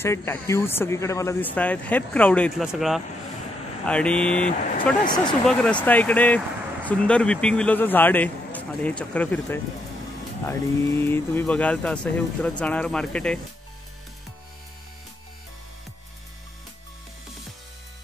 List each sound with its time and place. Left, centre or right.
0.0 s speech: centre
5.0 s speech: centre
5.4 s speech: centre